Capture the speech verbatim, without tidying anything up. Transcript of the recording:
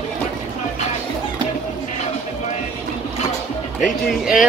A T.